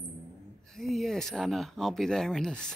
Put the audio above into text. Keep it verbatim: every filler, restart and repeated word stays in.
Yes, Anna, I'll be there in a